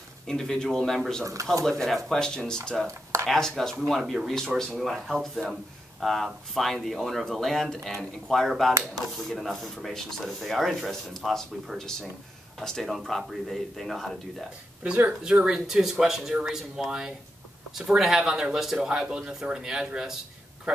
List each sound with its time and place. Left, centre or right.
0.3 s speech: centre
1.2 s speech: right
1.6 s speech: centre
4.0 s speech: centre
14.8 s speech: right